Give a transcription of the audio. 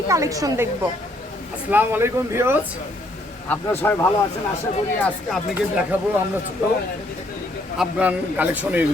Collection দেখব। আসসালামু আলাইকুম ভিউয়ার্স, আপনারা সবাই ভালো আছেন আশা করি। আজকে আপনাকে দেখাবো আমরা ছোট আফগান কালেকশন।